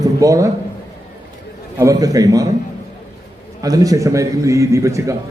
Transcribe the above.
Footballer അവർക്ക് കൈമാറും. അതിനുശേഷമായിരിക്കും ഈ ദീപശിഖ.